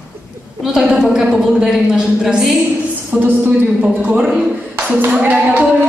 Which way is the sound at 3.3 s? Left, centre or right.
Right.